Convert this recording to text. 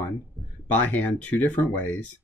By hand two different ways.